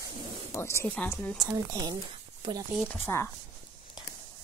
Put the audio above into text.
Or 2017, whatever you prefer.